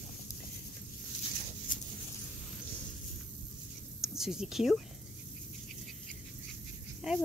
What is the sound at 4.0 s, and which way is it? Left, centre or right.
Speech, centre.